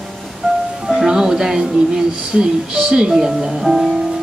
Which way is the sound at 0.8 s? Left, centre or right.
Centre.